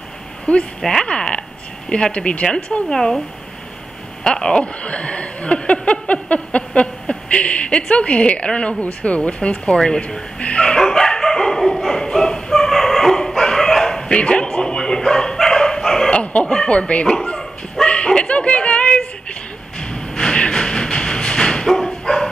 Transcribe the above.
Who's that? You have to be gentle though. Uh-oh. It's okay. I don't know who's who. Which one's Corey? Which... Be gentle. Oh, poor baby. It's okay, guys.